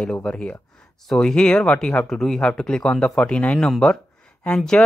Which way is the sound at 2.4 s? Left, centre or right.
Centre.